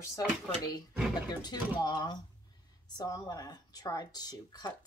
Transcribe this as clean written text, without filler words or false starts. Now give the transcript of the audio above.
So pretty, but they're too long. So I'm gonna try to cut